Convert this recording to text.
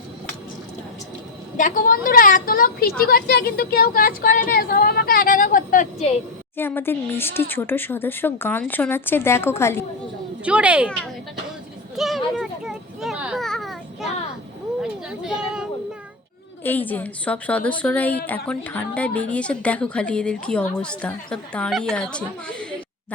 দেখো বন্ধুরা, এত লোক ফিস্টি করছে কিন্তু কেউ কাজ করে না, সব আমাকে একা একা করতে হচ্ছে। যে আমাদের মিষ্টি ছোট সদস্য গান শোনাচ্ছে, দেখো খালি। জোরে। এই যে সব সদস্যরাই এখন ঠান্ডায় বেরিয়েছে, দেখো খালি এদের কি অবস্থা, সব দাঁড়িয়ে আছে।